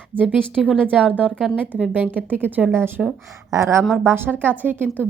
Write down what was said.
যে বৃষ্টি হলে যাওয়ার দরকার নেই, তুমি ব্যাংকের থেকে চলে আসো। আর আমার বাসার কাছেই কিন্তু।